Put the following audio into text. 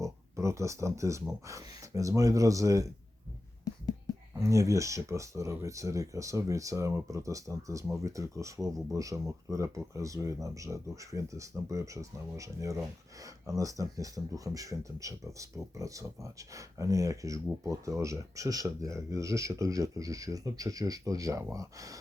Protestantyzmu. Więc moi drodzy, nie wierzcie pastorowi Cerykasowi i całemu protestantyzmowi, tylko Słowu Bożemu, które pokazuje nam, że Duch Święty wstępuje przez nałożenie rąk, a następnie z tym Duchem Świętym trzeba współpracować, a nie jakieś głupoty o, że jak przyszedł, jak jest życie, to gdzie to życie jest? No przecież to działa.